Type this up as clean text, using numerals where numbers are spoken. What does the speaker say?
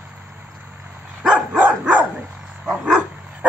(no speech)